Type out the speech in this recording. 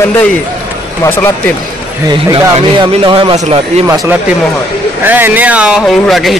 দেই martial art team. আমি নহয় মাৰ্চেল আৰ্ট, ই মাৰ্চেল আৰ্ট টীমৰ হয়। এনেই আৰু সৰু সুৰাকে।